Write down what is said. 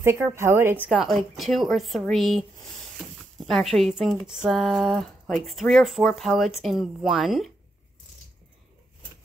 Thicker pellet. It's got like 2 or 3, actually I think it's like 3 or 4 pellets in one.